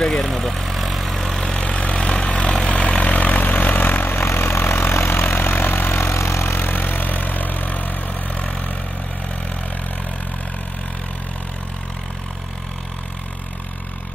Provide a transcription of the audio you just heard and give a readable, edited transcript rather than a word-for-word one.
Gear में तो।